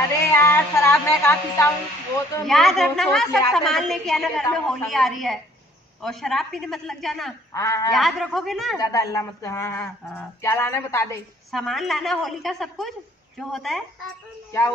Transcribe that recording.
अरे यार शराब मैं कहाँ पीता हूँ, वो तो याद रखना, हाँ, सब सामान लेके आना, घर में होली आ रही है, और शराब पीने मत लग जाना। हाँ, याद रखोगे ना? ज्यादा हल्ला मत। हाँ हाँ। क्या लाना है बता दे। सामान लाना होली का सब कुछ जो होता है। क्या?